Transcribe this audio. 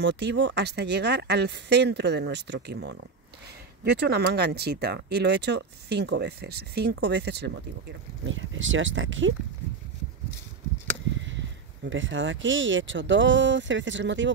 Motivo hasta llegar al centro de nuestro kimono. Yo he hecho una manga anchita y lo he hecho 5 veces, 5 veces el motivo. Mira, ves, yo hasta aquí. He empezado aquí y he hecho 12 veces el motivo.